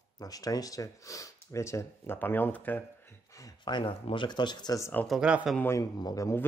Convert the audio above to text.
Na szczęście, wiecie, na pamiątkę. Fajna. Może ktoś chce z autografem moim, mogę mu